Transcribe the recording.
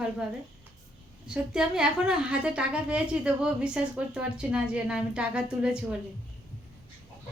ফল পাবে। সত্যি আমি এখনও হাতে টাকা পেয়েছি, তবুও বিশ্বাস করতে পারছি না যে না আমি টাকা তুলেছি বলে।